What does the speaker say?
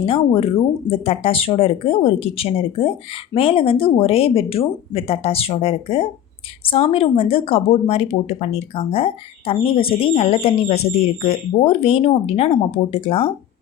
ஒரு room with அட்டாச்சோடு இருக்குது, ஒரு கிச்சன் இருக்குது. மேலே வந்து ஒரே பெட்ரூம் வித் அட்டாச்சோடு இருக்குது. சாமி ரூம் வந்து கபோர்ட் மாதிரி போட்டு பண்ணியிருக்காங்க. தண்ணி வசதி, நல்ல தண்ணி வசதி இருக்குது. போர் வேணும் அப்படின்னா நம்ம போட்டுக்கலாம்.